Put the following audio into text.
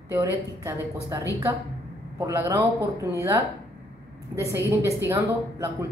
Teorética de Costa Rica por la gran oportunidad de seguir investigando la cultura.